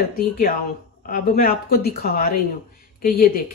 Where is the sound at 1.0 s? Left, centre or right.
Left.